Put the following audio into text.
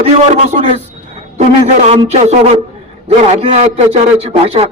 गादीवर बसून तुम्ही जर आमच्या सोबत जर अन्याय अत्याचाराची भाषा.